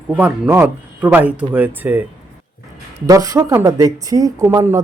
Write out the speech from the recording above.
কুমার নদ প্রবাহিত হয়েছে। দর্শক, আমরা দেখছি কুমার নদ।